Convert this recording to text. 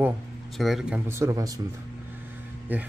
제가 이렇게 한번 썰어 봤습니다. 예.